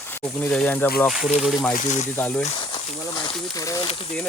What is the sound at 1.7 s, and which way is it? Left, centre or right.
Speech, left.